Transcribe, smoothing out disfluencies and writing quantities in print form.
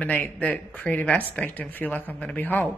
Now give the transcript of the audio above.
The creative aspect and feel like I'm going to be whole.